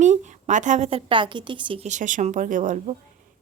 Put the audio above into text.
আমি মাথা ব্যথার প্রাকৃতিক চিকিৎসা সম্পর্কে বলবো।